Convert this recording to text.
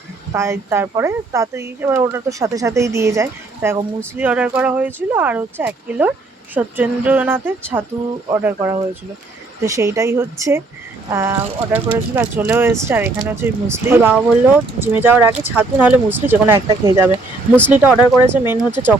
তাই তারপরে তাড়াতাড়ি এবার ওটা তো সাথে সাথেই দিয়ে যায়। দেখো মুসলি অর্ডার করা হয়েছিল, আর হচ্ছে 1 কিলোর সত্যেন্দ্রনাথের ছাতু অর্ডার করা হয়েছিল। তো সেইটাই হচ্ছে অর্ডার করেছিল আর চলেও এসছে। আর এখানে হচ্ছে মুসলি। বাবা বললো জিমে যাওয়ার আগে ছাতু নাহলে মুসলি যে কোনো একটা খেয়ে যাবে। মুসলিটা অর্ডার করেছে মেন হচ্ছে।